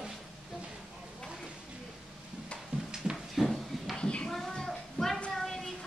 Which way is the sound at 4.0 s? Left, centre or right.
Left.